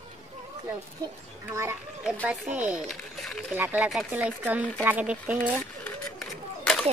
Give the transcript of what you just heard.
चलो फिर हमारा ये बस है पीला कलर का, चलो इसको हम चला के देखते हैं।